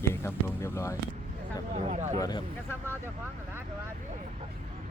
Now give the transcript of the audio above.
เคครับลงเรียบร้อยครับดูตัวนะครับ กระซ้ำเอาเจ้าของหั่นละก็ว่าดิ